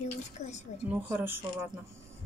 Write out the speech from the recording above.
Ну хорошо, ладно.